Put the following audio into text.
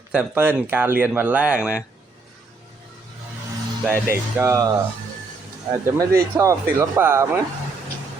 Sample การเรียนวันแรกนะ แต่เด็กก็ อาจจะไม่ได้ชอบศิลปะมั้ง